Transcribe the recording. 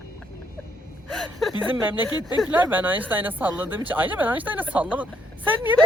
Bizim memlekettekiler ben Einstein'a salladığım için. Ayrıca ben Einstein'a sallamadım. Sen niye